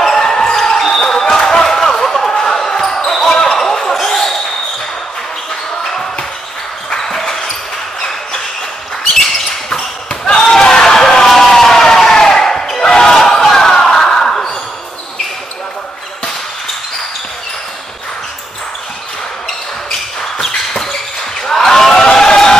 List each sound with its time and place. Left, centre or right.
0.0 s basketball bounce: centre
3.3 s basketball bounce: left
3.5 s basketball bounce: centre
6.9 s basketball bounce: centre
10.2 s a sound: centre
20.2 s a sound: centre